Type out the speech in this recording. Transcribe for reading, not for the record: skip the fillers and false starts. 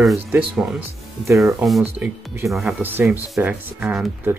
Whereas this ones, they're almost, you know, have the same specs, and the